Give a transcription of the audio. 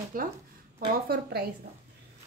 Offer price தான்.